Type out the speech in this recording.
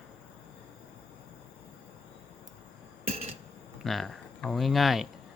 เอาง่ายๆ